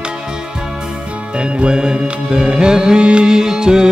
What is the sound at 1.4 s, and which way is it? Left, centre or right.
Music, right.